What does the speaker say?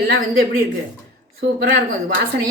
எல்லாம் வந்து எப்படி இருக்குது, சூப்பராக இருக்கும். அது வாசனையே.